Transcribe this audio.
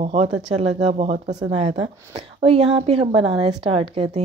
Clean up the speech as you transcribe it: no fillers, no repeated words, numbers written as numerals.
बहुत अच्छा लगा, बहुत पसंद आया था। और यहाँ पे हम बनाना स्टार्ट करते हैं।